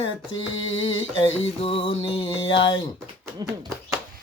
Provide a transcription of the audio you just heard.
এসেছি এই দুনিয়ায়।